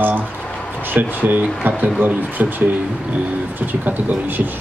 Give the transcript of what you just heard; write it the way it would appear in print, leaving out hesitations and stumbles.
W trzeciej kategorii, w trzeciej kategorii sieci.